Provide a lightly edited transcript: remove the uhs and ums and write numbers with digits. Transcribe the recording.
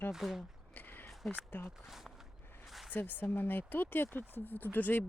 Була. Ось так. Це все в мене і тут. Я тут уже і